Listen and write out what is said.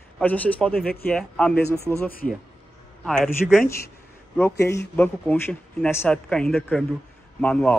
Mas vocês podem ver que é a mesma filosofia. Aero gigante, roll cage, banco concha e nessa época ainda câmbio manual.